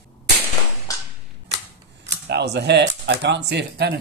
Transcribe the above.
That was a hit. I can't see if it penetrated.